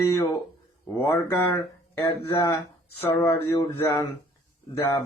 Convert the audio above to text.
Worker at the Suhrawardy Udyan, the